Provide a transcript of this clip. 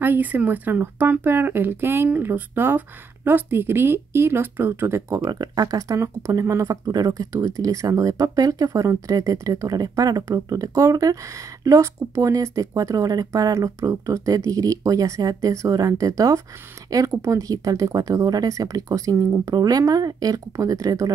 Allí se muestran los Pampers, el Game, los Dove, los Degree y los productos de CoverGirl. Acá están los cupones manufactureros que estuve utilizando de papel, que fueron 3 de $3 para los productos de CoverGirl, los cupones de $4 para los productos de Degree o ya sea desodorante Dove, el cupón digital de $4 se aplicó sin ningún problema, el cupón de $3